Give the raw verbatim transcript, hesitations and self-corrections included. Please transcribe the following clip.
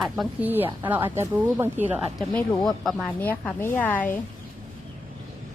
บางทีอ่ะเราอาจจะรู้บางทีเราอาจจะไม่รู้ประมาณนี้ค่ะแม่ใหญ่